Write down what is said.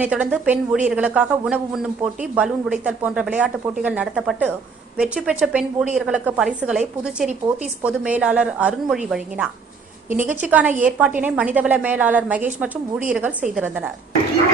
தொடர்ந்து பெண் ஊழியர்களுக்காக உணவு உண்ணும் போட்டி, பலூன் உடைத்தல் போன்ற விளையாட்டுப் போட்டிகள் நடத்தப்பட்டு வெற்றி பெற்ற பெண் ஊழியர்களுக்கு பரிசுகளை புதுச்சேரி போத்தீஸ் பொது மேலாளர் அருண்மொழி வழங்கினார். இந்நிகழ்ச்சிக்கான ஏற்பாட்டினை மனிதவள மேலாளர் மகேஷ் மற்றும் ஊழியர்கள் செய்திருந்தனர்.